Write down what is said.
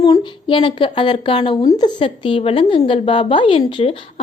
முன் எனக்கு அதற்கான உந்து சக்தியை வழங்குங்கள் பாபா என்று.